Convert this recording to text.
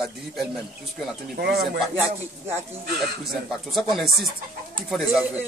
La dérive elle-même, puisqu'elle est en train de briser un pacte. Elle brise un pacte. C'est pour ça qu'on insiste qu'il faut des aveux.